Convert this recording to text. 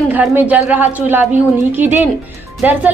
घर में जल रहा चूल्हा भी उन्हीं की देन. दरअसल।